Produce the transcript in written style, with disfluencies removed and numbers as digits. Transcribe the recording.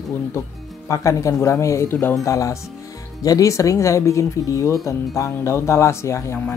untuk pakan ikan gurame, yaitu daun talas. Jadi sering saya bikin video tentang daun talas ya, yang